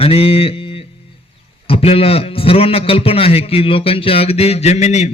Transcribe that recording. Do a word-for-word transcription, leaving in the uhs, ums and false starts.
आणि आपल्याला सर्वांना कल्पना आहे की लोकांच्या अगदी जमिनी.